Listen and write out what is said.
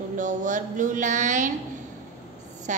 Lower blue line.